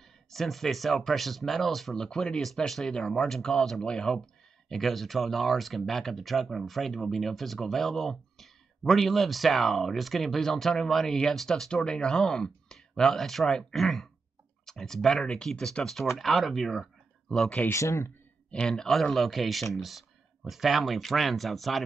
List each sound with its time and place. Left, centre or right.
0.3 s speech: centre
2.0 s speech: centre
17.7 s speech: left
18.5 s speech: centre